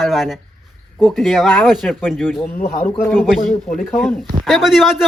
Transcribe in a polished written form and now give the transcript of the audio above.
આલવાના. કોક લેવા આવે સરપંચ જોડે. ગોમનું સારું કરવાનું તો પછી ફોલી ખાવાનું. એ બધી વાત.